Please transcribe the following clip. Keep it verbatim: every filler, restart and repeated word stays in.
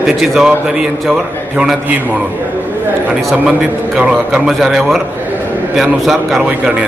त्याची जबाबदारी यांच्यावर ठेवण्यात येईल म्हणून आणि संबंधित कर- कर्मचाऱ्यावर त्यानुसार कारवाई करण्यात.